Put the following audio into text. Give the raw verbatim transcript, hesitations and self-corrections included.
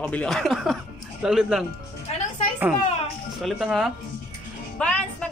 Bili ako. Saglit lang. Anong size mo? Saglit lang ha. Vans, mag